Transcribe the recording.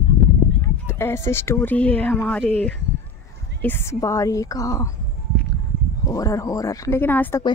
तो ऐसी स्टोरी है हमारे इस बारी का, हॉरर हॉरर। लेकिन आज तक कोई।